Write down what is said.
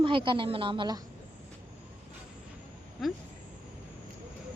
आहे का नाही म्हणा आम्हाला? हं?